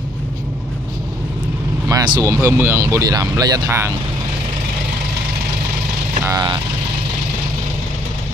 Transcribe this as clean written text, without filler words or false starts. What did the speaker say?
มาสู่อำเภอเมืองบุรีรัมย์ระยะทาง